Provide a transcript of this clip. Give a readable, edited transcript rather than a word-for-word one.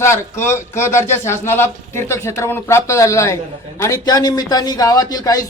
क क दर्जा शासनाला तीर्थक्षेत्र म्हणून प्राप्त झालेला आहे आणि त्या निमित्ताने गावातील काही.